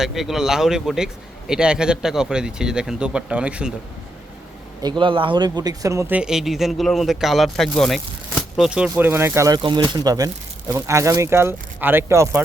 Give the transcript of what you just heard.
থাকবে। এগুলো লাহোরি বুটিক্স, এটা 1000 টাকা অফারে দিচ্ছে। যে দেখেন দোপাট্টা অনেক সুন্দর। এগুলো লাহোরি বুটিক্সের মধ্যে এই ডিজাইনগুলোর মধ্যে কালার থাকবে অনেক, প্রচুর পরিমাণে কালার কম্বিনেশন পাবেন। এবং আগামীকাল আরেকটা অফার।